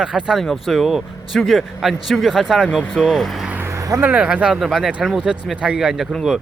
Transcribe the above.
갈 사람이 없어요. 지옥에, 아니 지옥에 갈 사람이 없어. 하늘나라 갈 사람들 만약에 잘못했으면 자기가 이제 그런 거.